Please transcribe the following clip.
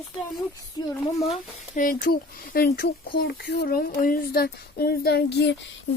Göstermek istiyorum ama çok korkuyorum. O yüzden.